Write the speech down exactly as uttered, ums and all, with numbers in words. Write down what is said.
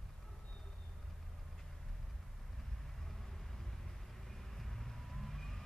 (no speech)